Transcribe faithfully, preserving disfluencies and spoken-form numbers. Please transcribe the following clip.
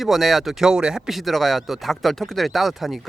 집어내야 또 겨울에 햇빛이 들어가야 또 닭들 토끼들이 따뜻하니까.